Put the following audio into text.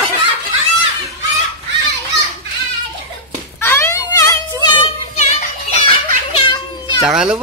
Jangan lupa.